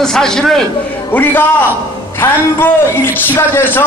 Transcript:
사실을 우리가 담보 일치가 돼서.